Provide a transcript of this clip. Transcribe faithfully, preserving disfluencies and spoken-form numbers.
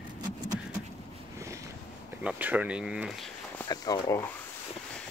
Like not turning at all.